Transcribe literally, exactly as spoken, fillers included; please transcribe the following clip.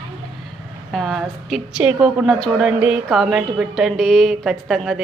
Skip చేయకోకుండా చూడండి, comment పెట్టండి ఖచ్చితంగా.